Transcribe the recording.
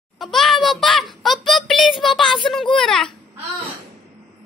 पप्पा, पप्पा, पप्पा, please पप्पा, असं नको करा.